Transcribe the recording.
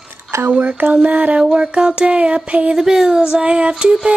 I work all night, I work all day, I pay the bills I have to pay.